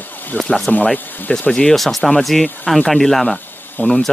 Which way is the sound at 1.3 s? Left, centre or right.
Left.